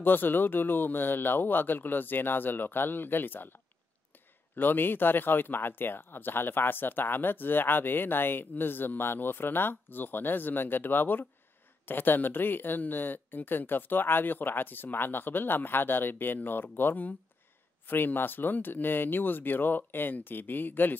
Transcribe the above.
ክብገስሉ ድሉው ምህላው ኣገልግሎት ዜና ዘሎካል ገሊጻ ኣላ። ሎሚ ታሪኻዊት መዓልቲ እያ። ኣብ ዝሓለፈ 10 ዓመት ዝዓበየ ናይ ምዝማን ወፍርና ዝኾነ እዚ መንገዲ ባቡር ትሕተ ምድሪ እንክንከፍቶ ዓብዪ ኩርዓት ይስምዓና ክብል ኣመሓዳሪ ቤኖር ጎርም ፍሪማስሉንድ ንኒውስ ቢሮ NTB ገሊጹ።